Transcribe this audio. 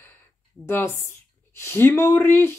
Dat is Himmelrich.